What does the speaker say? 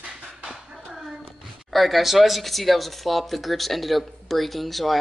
Alright guys, so as you can see, that was a flop. The grips ended up breaking, so I